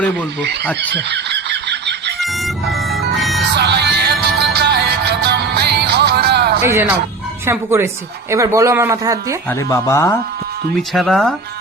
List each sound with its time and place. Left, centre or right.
0.7 s speech: centre
0.9 s fowl: right
3.2 s music: centre
3.5 s music: right
6.6 s a man's voice: centre
9.5 s speech: centre